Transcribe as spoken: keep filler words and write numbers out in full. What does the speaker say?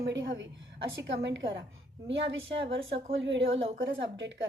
Remedy हवी अशी comment करा. मी या विषयावर सखोल व्हिडिओ लवकरच अपडेट करा.